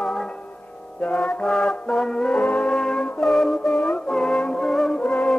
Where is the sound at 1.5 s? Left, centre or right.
Centre.